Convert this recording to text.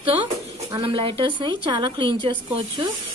తో మనం లైటర్స్ని చాలా క్లీన్ చేసుకోవచ్చు.